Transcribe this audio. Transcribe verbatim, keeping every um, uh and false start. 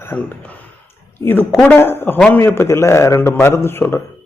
ரெண்டு. இது கூட ஹோமியோபதியில் ரெண்டு மருந்து சொல்கிறேன்.